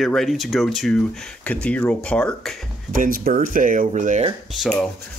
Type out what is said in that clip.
Get ready to go to Cathedral Park. Vin's birthday over there. So.